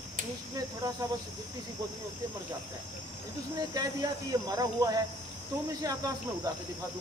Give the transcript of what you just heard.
तो उसमें थोड़ा सा बस गिट्टी सी बोतनी होती है, मर जाता है। यदि उसने कह दिया कि ये मरा हुआ है तो मैं इसे आकाश में उड़ा के दिखा दूँ।